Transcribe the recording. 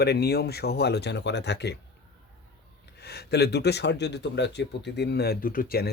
নিয়ম সহ আলোচনা করা থাকে। তাহলে দুটো শর্ট যদি তোমরা হচ্ছে প্রতিদিন দুটো চ্যানেল।